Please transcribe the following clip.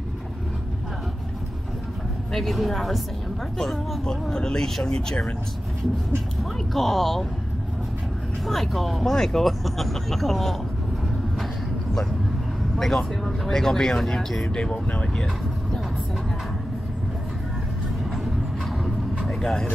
Maybe they are saying birthday girl on board. Put a leash on your children. Michael. Michael. Michael. Michael. Look, they're gonna be on YouTube. They won't know it yet. Don't say that. They got hit.